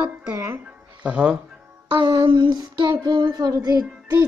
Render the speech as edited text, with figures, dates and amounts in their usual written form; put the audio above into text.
There. Uh-huh. I'm skipping for the.